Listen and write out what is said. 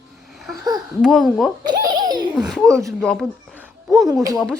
뭐 하는 거야? 뭐야, 지금 너 아빠, 뭐 하는 거야, 지금 아빠?